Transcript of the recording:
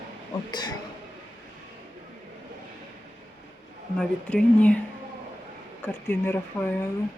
От на вітрині картини Рафаела.